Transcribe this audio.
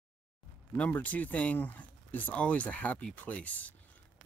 Number two thing is always a happy place.